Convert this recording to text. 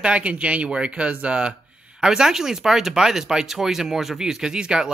Back in January, because I was actually inspired to buy this by Toys and More's Reviews, because he's got